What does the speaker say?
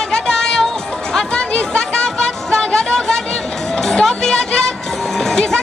گڏ آهيون. اسان جي ثقافت سان گڏوگڏ ٽوپي اجرڪ جي.